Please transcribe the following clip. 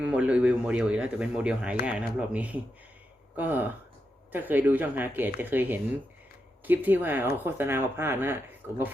รีวิวโมเดลอีกแล้วแต่เป็นโมเดลหายากนะครับรอบนี้ ก็ ถ้าเคยดูช่องฮาเกตจะเคยเห็น คลิปที่ว่าเอาโฆษณามาพากย์นะผมก็